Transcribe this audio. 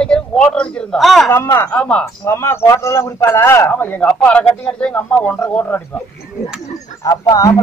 Quarter அடிச்சிருந்தா. உங்க அம்மா. ஆமா. உங்க அம்மா குவார்டர் எல்லாம் குடிப்பாளா? ஆமா, எங்க அப்பா அரை கட்டிங் அடிச்சா எங்க அம்மா 1.5 குவார்டர் அடிப்பா. அப்பா.